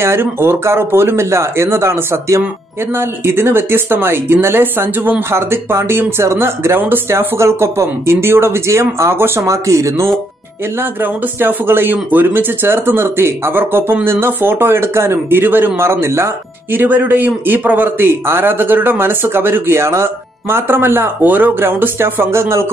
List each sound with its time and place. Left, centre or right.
0.0 s a man's voice: right
10.8 s a man's voice: right
16.7 s a man's voice: right